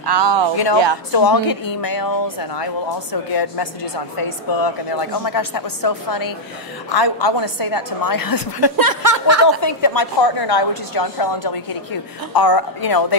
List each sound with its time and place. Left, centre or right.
0.0 s speech: right
1.1 s speech: left
8.7 s speech: right
9.6 s speech: left